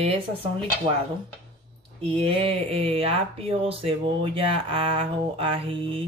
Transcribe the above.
Esas son licuados. Y es apio, cebolla, ajo, ají.